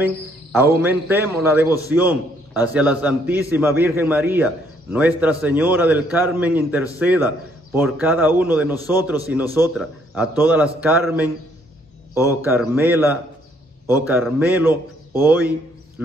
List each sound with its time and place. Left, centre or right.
0.0 s a man's voice: centre
12.4 s a man's voice: centre